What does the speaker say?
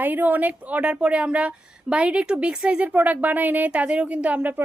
বাইরেও অনেক অর্ডার পরে আমরা বাইরে একটু বিগ সাইজের প্রোডাক্ট বানাই নেই, তাদেরও কিন্তু আমরা।